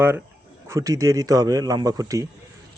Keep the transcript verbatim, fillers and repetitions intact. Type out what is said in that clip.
খুঁটি দিয়ে দিতে হবে, লম্বা খুঁটি।